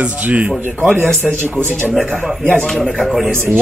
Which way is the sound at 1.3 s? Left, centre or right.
Right.